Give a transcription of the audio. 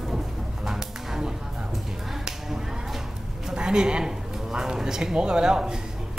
พลัง โอเค stand อีก พลัง จะเช็คโมกกันไปแล้ว